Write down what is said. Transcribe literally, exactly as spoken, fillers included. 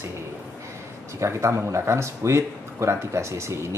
Jika kita menggunakan spuit ukuran tiga cc ini.